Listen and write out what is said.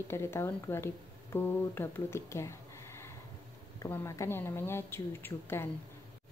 Dari tahun 2023. Rumah makan yang namanya Jujukan.